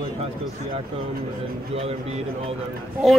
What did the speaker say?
Like Pascal Siakam and Joel Embiid and all of them. Oh,